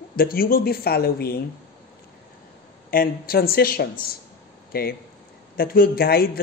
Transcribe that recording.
that you will be following and transitions, okay, that will guide the